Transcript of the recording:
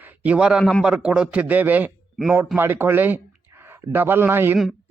ಇವರ number ಕೊಡುತ್ತಿದ್ದೇವೆ, note ಮಾಡಿಕೊಳ್ಳಿ: 99.